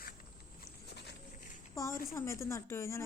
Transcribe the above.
അപ്പോൾ ആ ഒരു സമയത്ത് നട്ടു കഴിഞ്ഞാൽ.